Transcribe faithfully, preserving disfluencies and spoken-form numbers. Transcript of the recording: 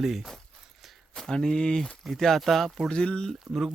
आणि इथे आता पुढील मृग.